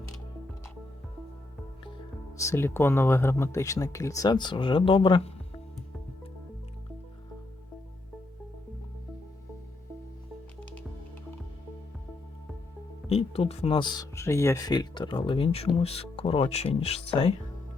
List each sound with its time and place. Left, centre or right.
2.4 s speech: centre
13.1 s speech: centre